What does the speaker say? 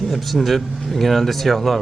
Hepsinde genelde siyahlar.